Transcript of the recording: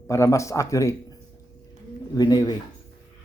Para mas accurate. Wini-weigh.